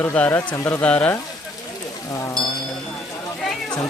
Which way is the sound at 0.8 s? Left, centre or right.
Centre.